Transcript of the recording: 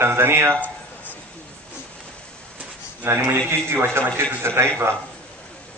Tanzania na ni mwenyekiti wa chama chetu cha taifa.